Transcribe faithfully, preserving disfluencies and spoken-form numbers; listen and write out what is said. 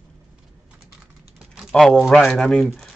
Oh, well, right. I mean,